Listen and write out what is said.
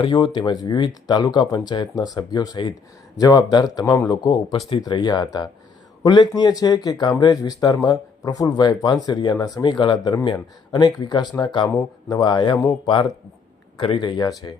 તેમજ વિવિધ તાલુકા પંચાયતના સભ્યો સહિત જવાબદાર તમામ લોકો ઉપસ્થિત રહ્યા હતા. ઉલ્લેખનીય છે કે કામરેજ વિસ્તારમાં પ્રફુલભાઈ પાનસેરિયાના સમયગાળા દરમિયાન અનેક વિકાસના કામો નવા આયામો પાર કરી રહ્યા છે.